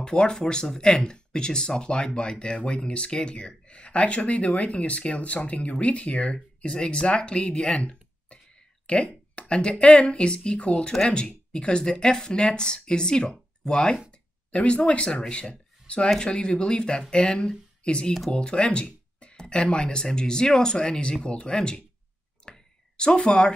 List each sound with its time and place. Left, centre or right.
0.0 s speech: centre
14.5 s speech: left
22.4 s a sound: left